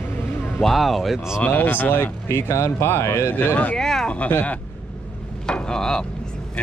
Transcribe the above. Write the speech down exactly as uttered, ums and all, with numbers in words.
Wow, it smells like pecan pie. It, Oh, yeah. Oh, wow.